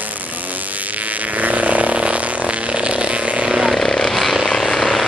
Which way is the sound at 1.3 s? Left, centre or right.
Right.